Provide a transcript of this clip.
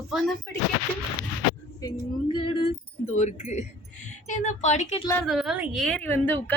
அந்த படிக்கட்டு எங்கடு இதோ இருக்கு. இந்த படிக்கட்டுலாம் இருந்ததுனால ஏறி வந்து உட்கார.